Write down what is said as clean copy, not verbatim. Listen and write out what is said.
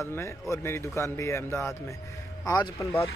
में और मेरी दुकान भी है अहमदाबाद में। आज अपन बात।